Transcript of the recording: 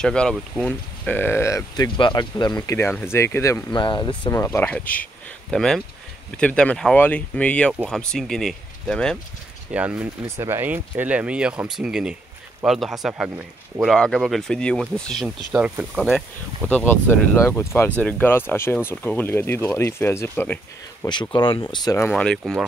الشجرة بتكون بتكبر أكتر من كده، يعني زي كده ما لسه ما طرحتش. تمام. بتبدأ من حوالي 150 جنيه. تمام، يعني من 70 إلى 150 جنيه برضه حسب حجمها. ولو عجبك الفيديو ما تنساش ان تشترك في القناة وتضغط زر اللايك وتفعل زر الجرس عشان يوصلك كل جديد وغريب في هذه القناة. وشكرا والسلام عليكم ورحمة.